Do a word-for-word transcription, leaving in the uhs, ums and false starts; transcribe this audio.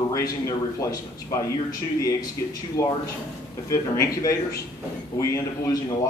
Raising their replacements. By year two, the eggs get too large to fit in our incubators. We end up losing a lot.